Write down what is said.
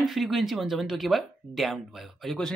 Frequency भन्छ भने त्यो के भयो? ड्याम्ड भयो। अहिले क्वेसन।